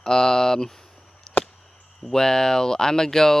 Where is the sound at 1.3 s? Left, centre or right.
Centre.